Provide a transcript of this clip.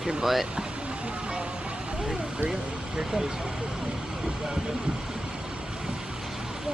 Your butt. Hurry up. Here it comes.